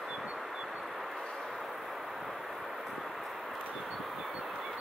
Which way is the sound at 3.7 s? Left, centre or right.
Centre.